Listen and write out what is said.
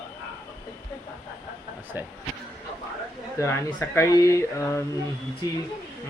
असं आहे. तर आणि सकाळी हिची.